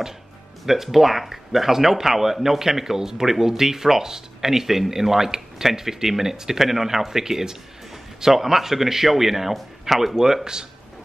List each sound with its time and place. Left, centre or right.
0.7 s speech: centre